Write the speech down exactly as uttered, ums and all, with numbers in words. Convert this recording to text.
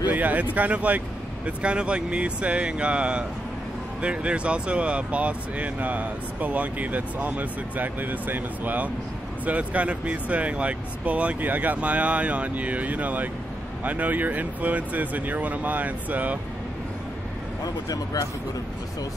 But yeah, it's kind of like it's kind of like me saying uh, there, there's also a boss in uh, Spelunky that's almost exactly the same as well. So it's kind of me saying like, Spelunky, I got my eye on you. You know, like I know your influences and you're one of mine. So I wonder what demographic would have associated.